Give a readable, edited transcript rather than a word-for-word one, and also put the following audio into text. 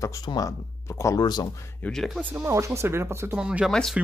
Tá acostumado pro calorzão. Eu diria que ela seria uma ótima cerveja para você tomar num dia mais frio.